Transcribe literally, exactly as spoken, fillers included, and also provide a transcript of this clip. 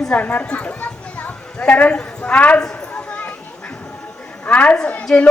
जाणार कुठं? कारण आज आज जे.